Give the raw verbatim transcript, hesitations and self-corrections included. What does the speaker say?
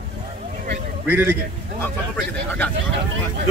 Read it again. I'm, I'm gonna break it down. I got you. I got you.